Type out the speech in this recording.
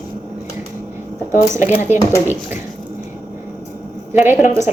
Tapos, lagyan natin ng tubig. Lagay ko lang ito sa